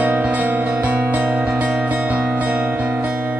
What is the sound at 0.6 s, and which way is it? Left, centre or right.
Music, right.